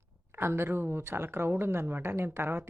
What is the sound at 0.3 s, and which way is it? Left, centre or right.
Speech, right.